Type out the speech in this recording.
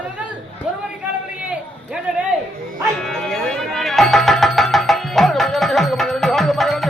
ஒருவரை காணவில்லையே. ஏண்டா? வாழ்க மகாராணி, வாழ்க மகாராணி, வாழ்க மகாராணி.